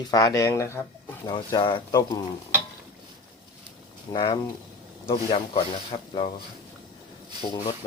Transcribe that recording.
ฝาแดงนะครับ เราจะต้ม น้ำต้มยำก่อนนะครับ เรา ปรุงรส